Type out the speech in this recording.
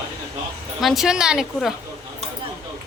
మంచిగా ఉందా అని కూర?